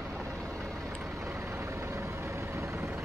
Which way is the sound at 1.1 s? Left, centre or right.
Right.